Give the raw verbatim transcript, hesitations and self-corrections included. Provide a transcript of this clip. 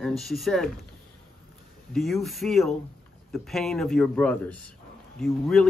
And she said, "Do you feel the pain of your brothers? Do you really